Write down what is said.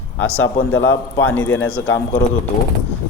असं आपण त्याला पाणी देण्याचं काम करत होतो.